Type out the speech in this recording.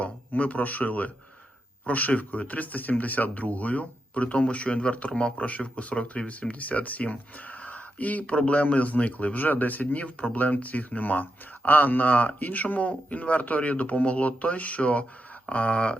Ми прошили прошивкою 372, при тому, що інвертор мав прошивку 4387, і проблеми зникли. Вже 10 днів проблем цих нема. А на іншому інверторі допомогло те, що